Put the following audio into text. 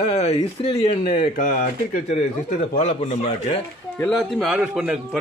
இஸ்ரேலியன் agriculture சிஸ்டத்தை follow பண்ணோம்னாக்க எல்லாத்தையுமே harvest பண்ண.